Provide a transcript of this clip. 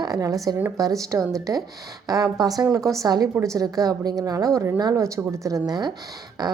அதனால் சரின்னு பறிச்சுட்டு வந்துட்டு பசங்களுக்கும் சளி பிடிச்சிருக்கு அப்படிங்கிறனால ஒரு 2 நாள் வச்சு கொடுத்துருந்தேன்.